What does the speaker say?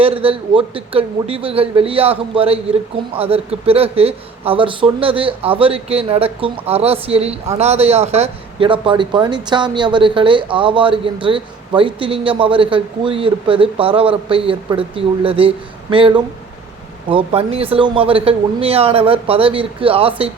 தேர்தல் ஓட்டுக்கள் முடிவுகள் வெளியாகும் வரை இருக்கும். அதற்கு பிறகு அவர் சொன்னது அவருக்கே நடக்கும். அரசியலில் அனாதையாக எடப்பாடி பழனிசாமி அவர்களே ஆவார் என்று வைத்திலிங்கம் அவர்கள் கூறியிருப்பது பரபரப்பை ஏற்படுத்தியுள்ளது. மேலும் ஓ பன்னீர்செல்வம் அவர்கள் உண்மையானவர், பதவிற்கு ஆசை.